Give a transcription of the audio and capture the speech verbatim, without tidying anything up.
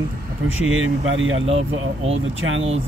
Appreciate everybody. I love uh, all the channels.